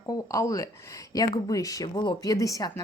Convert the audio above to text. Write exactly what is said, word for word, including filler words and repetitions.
Але якби ще було п'ятдесят на